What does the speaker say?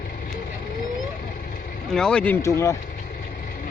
Nyo wei dim chum la.